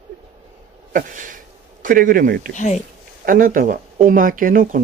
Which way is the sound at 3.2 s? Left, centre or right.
Right.